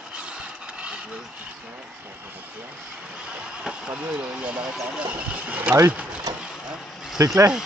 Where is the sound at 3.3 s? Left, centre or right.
Centre.